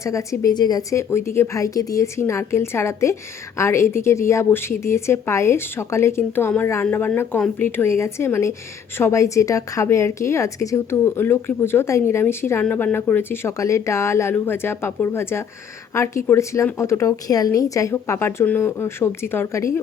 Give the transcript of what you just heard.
কাছাকাছি বেজে গেছে। ওইদিকে ভাইকে দিয়েছি নারকেল ছাড়াতে, আর এদিকে রিয়া বসিয়ে দিয়েছে পায়েস। সকালে কিন্তু আমার রান্নাবান্না কমপ্লিট হয়ে গেছে, মানে সবাই যেটা খাবে আর কি। আজকে যেহেতু লক্ষ্মী পুজো তাই নিরামিষই রান্নাবান্না করেছি। সকালে ডাল, আলু ভাজা, পাঁপড় ভাজা, আর কি করেছিলাম অতটাও খেয়াল নেই। যাই হোক, পাপার জন্য সবজি তরকারি।